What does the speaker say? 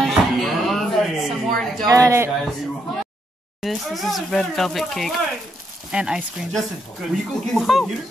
Some more dough. Got it. This is red velvet cake and ice cream. Justin, will you go get the computer?